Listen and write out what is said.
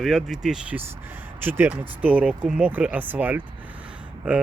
2014 року, мокрий асфальт.